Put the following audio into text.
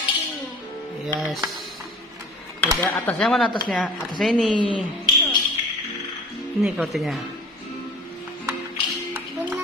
Yes. Udah, atasnya mana atasnya? Atasnya ini. Ini katanya.